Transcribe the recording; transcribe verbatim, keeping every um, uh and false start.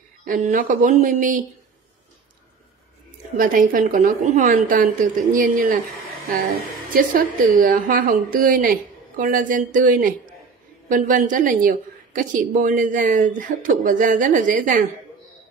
À, nó có bốn mươi mi li lít và thành phần của nó cũng hoàn toàn từ tự nhiên, như là à, chiết xuất từ hoa hồng tươi này, collagen tươi này, vân vân, rất là nhiều. Các chị bôi lên da, hấp thụ vào da rất là dễ dàng.